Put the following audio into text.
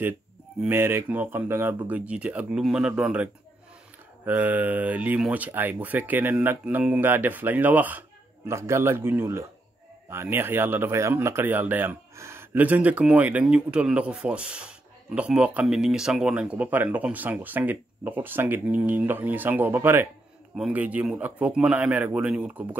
Mais rek moo xam da ngaa bëgg a jiite ak lu mën a doon rek, lii moo ci aay. Bu fekkee ne nag nangu ngaa def lañ la wax, ndax gàllaaj gu ñuul la. Waaw, neex Yàlla dafay am, naqar Yàlla day am. La ca njëkk mooy danga ñu utal ndoxu foos, ndox moo xam ne nit ñi sangoo nañ ko ba pare, ndoxum sangu sangit, ndoxut sangit, nit ñi ndox ñi sangoo ba pare, moom ngay jéemul ak foo ko mën a amee rek, wala ñu ut ko bu.